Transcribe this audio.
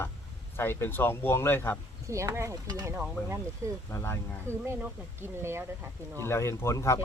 ใส่เป็นซองบวงเลยครับ ที่เอามาให้พี่ให้น้องเบิ่งนั่นนี่คือ ละลายง่าย คือแม่นกน่ะกินแล้วเด้อค่ะพี่น้อง กินแล้วเห็นผลครับ